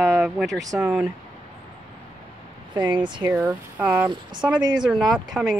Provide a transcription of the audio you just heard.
Winter sown things here. Some of these are not coming